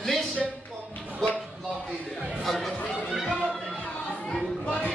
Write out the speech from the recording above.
Listen van wat love did.